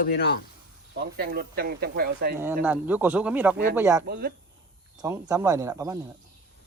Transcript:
พี่น้อง ของแต่งรถจังค่อยเอาใส่ แม่นั่นอยู่โกสุมก็มีดอกมือบ่อยาก บ่อึด 200-300นี่แหละประมาณนี้แหละ